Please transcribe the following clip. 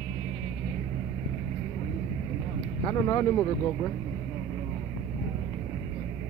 Hano naho ni mu Bigogwe.